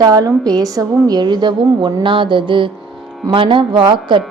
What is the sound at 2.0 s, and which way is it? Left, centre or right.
Speech, right.